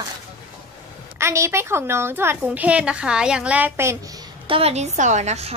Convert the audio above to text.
อันนี้เป็นของน้องจังหวัดกรุงเทพนะคะ อย่างแรกเป็นตะวันดินสอนะคะ